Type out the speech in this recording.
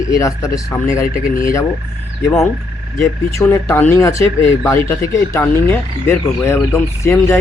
এই রাস্তাটার সামনে গাড়িটাকে নিয়ে যাব এবং যে পিছনে টার্নিং আছে এই বাড়িটা থেকে, এই টার্নিংয়ে বের করবো। একদম সেম।